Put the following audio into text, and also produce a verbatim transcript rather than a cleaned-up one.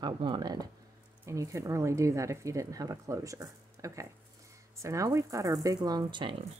I wanted. And you couldn't really do that if you didn't have a closure. Okay, so now we've got our big long chain.